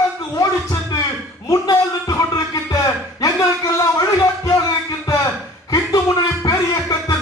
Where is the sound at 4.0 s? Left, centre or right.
Left.